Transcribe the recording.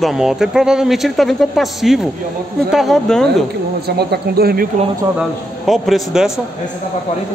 Da moto. Provavelmente ele tá vendo que é o passivo. Não tá rodando. Essa moto tá com 2.000 km rodados. Qual o preço dessa? Essa tá para